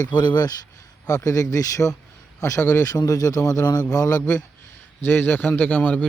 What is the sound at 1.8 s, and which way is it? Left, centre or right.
Speech, left.